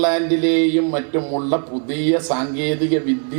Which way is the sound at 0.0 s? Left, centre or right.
Centre.